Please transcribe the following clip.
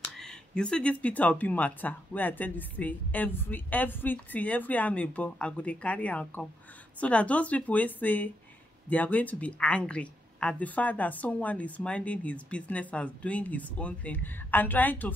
You see this Peter Obi matter wey I tell you say everything, every amebo, I go dey carry am come, so that those people wey say they are going to be angry at the fact that someone is minding his business and doing his own thing and trying to.